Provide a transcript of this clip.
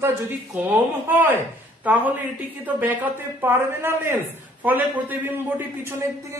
যদি কম হয় তাহলে এটিকে তো বেঁকাতে পারবে না লেন্স, ফলে প্রতিবিম্বটি পিছনের দিকে।